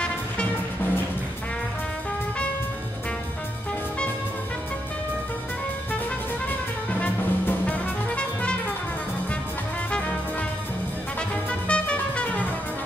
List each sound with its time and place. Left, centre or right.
6.9 s music: centre
9.8 s music: centre
11.1 s music: centre